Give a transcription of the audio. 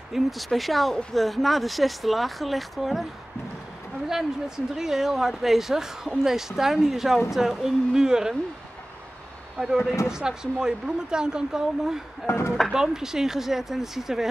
Die moeten speciaal na de zesde laag gelegd worden. Maar we zijn dus met z'n drieën heel hard bezig om deze tuin hier zo te ommuren. Waardoor er hier straks een mooie bloementuin kan komen. Er worden boompjes ingezet en het ziet er weer